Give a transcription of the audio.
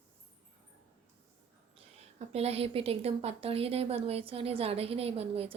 आपल्याला हे पीठ एकदम पातळही नाही बनवायचं आणि जाडही नाही बनवायचं.